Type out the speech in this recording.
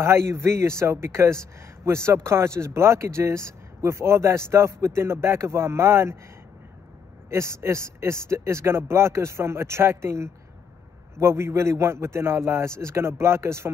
How you view yourself, because with subconscious blockages, with all that stuff within the back of our mind, it's gonna block us from attracting what we really want within our lives. It's gonna block us from